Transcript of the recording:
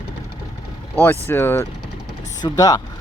Ось сюди.